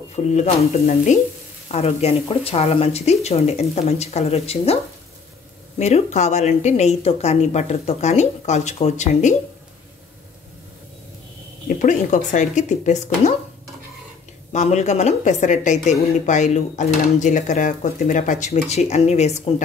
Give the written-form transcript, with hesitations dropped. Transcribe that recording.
ఫుల్గా ఉంటుందండి. ఆరోగ్యానికి కూడా చాలా మంచిది. చూడండి ఎంత మంచి కలర్ వచ్చిందో. మీరు కావాలంటే నెయ్యితో కానీ బటర్తో కానీ కాల్చుకోవచ్చండి. ఇప్పుడు ఇంకొక సైడ్కి తిప్పేసుకుందాం. మామూలుగా మనం పెసరట్టు అయితే ఉల్లిపాయలు, అల్లం, జీలకర్ర, కొత్తిమీర, పచ్చిమిర్చి అన్నీ వేసుకుంటాం.